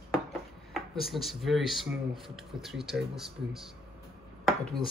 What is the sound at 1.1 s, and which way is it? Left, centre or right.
Speech, centre.